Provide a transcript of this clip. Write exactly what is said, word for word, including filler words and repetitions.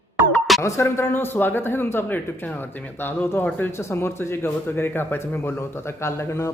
नमस्कार मित्रांनो, स्वागत आहे तुमचं आपल्या युट्यूब चॅनलवरती. मी आता आलो होतो हॉटेलच्या समोरचं जे गवत वगैरे कापायचं मी बोललो होतो. आता काल लग्न.